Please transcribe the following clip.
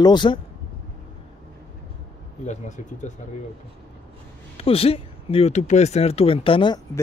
Losa. ¿Y las macetitas arriba o qué? Pues sí, digo, tú puedes tener tu ventana de